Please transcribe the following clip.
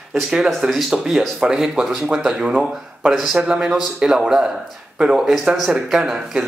Es que de las tres distopías, Fahrenheit 451 parece ser la menos elaborada, pero es tan cercana que es